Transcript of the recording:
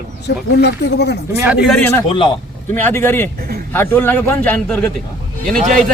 साहेब, phone लागतोय का बघा ना. तुम्ही अधिकारी आहे ना? फोन लावा. तुम्ही अधिकारी आहे. हा टोल नाका कोणच्या अंतर्गत आहे? NHAI.